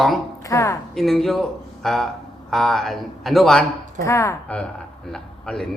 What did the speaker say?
2 ค่ะ อีหนึ่งอยู่อนุบาล ค่ะ เออนั่นล่ะเอาเล่น